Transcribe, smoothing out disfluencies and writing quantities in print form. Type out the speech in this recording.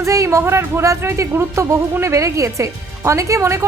এই মহড়ার ভূরাজনৈতিক গুরুত্ব বহুগুণে বেড়ে গিয়েছে। অনেকে মনে।